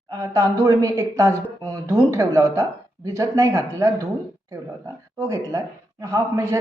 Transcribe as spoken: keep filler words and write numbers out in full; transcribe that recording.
तांदूळ मी एक तास धुवून ठेवला होता, भिजत नाही घातलेला, धुवून ठेवला होता, तो घेतला आहे. Half measure.